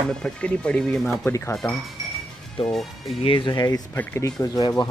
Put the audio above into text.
में फटकरी पड़ी हुई है, मैं आपको दिखाता हूँ। तो ये जो है इस फटकरी को जो है वो।